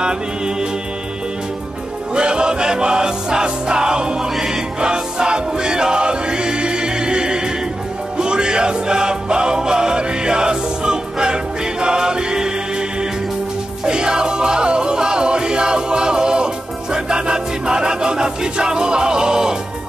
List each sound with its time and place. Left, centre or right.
2.1 s music: right
13.8 s music: right